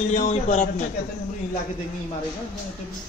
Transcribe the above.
लिया वहीं परत में। कहते हैं हमरे ला के देंगे मारेगा।